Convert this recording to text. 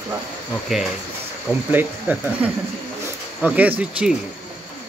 Okay, complete. Okay, Suci.